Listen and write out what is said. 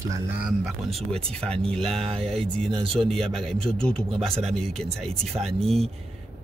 La la, m pa konn si w wè Tiffany la, e di nan zòn e a bagay. M sot di w tou pre anbasad amerikèn sa e Tiffany.